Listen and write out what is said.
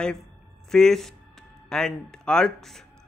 Fist and Arts.